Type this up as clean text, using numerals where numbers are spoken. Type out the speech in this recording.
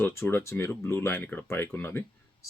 So చూడొచ్చు మీరు, blue line ఇక్కడ పైకి ఉన్నది.